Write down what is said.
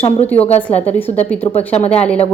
अमृत योग असला तरी सुद्धा पितृपक्षामध्ये आलेल्या.